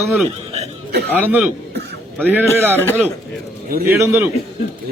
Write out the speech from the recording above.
600, 600, 15,600, 700.